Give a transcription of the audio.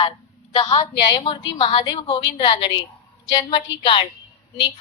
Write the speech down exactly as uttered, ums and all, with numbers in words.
दहा. न्यायमूर्ती महादेव गोविंद रानडे. जन्मठिकाण. निफाड.